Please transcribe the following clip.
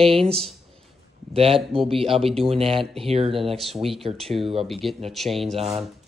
Chains, I'll be doing that here the next week or two. I'll be getting the chains on.